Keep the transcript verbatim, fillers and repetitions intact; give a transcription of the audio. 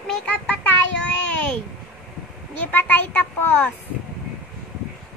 Makeup pa tayo eh. Hindi pa tayo tapos.